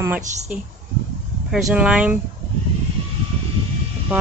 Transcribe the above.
Much, see? Persian lime.